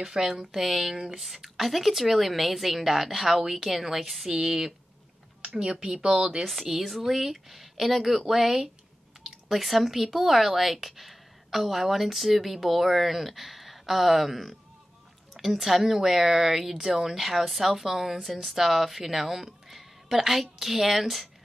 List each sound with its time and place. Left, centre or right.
0.0 s a woman's voice: centre
5.6 s a woman's voice: right
6.5 s a woman's voice: centre